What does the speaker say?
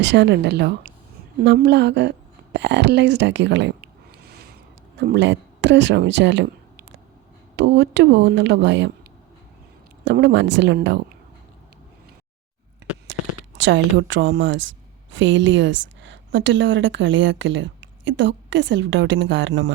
ആശാനുണ്ടല്ലോ, നമ്മളാകെ paralysed ആക്കി കളയും. നമ്മൾ എത്ര ശ്രമിച്ചാലും തോറ്റു പോകുന്നുള്ള ഭയം നമ്മുടെ മനസ്സിലുണ്ടാവും. Childhood traumas, failures, മറ്റുള്ളവരുടെ കളിയാക്കൽ, ഇതൊക്കെ സെൽഫ് ഡൗട്ടിന് കാരണമാണ്.